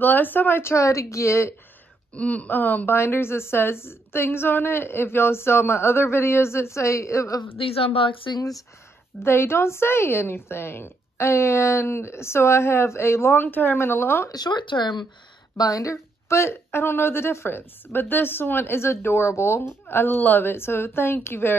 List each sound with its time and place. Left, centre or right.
0.0 s a woman's voice: left
2.1 s speech: left
3.0 s a woman's voice: left
9.2 s a woman's voice: left
15.5 s a woman's voice: left
18.9 s a woman's voice: left
20.5 s a woman's voice: left